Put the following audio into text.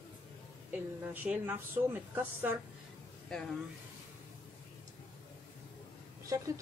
الشال نفسه متكسر بشكل.